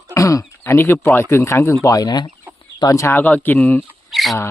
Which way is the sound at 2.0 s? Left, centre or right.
Left.